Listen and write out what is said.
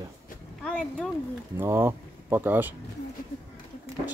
Ale długi. No, pokaż.